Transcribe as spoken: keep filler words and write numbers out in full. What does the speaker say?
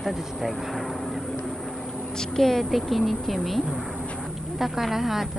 形自体がハートみたい。地形的にっていう意味？だからハート。